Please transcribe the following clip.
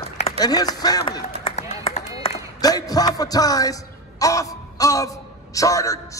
And his family, they profitize off of chartered